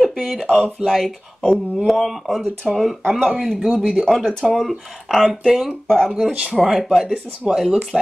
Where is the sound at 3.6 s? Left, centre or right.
Right.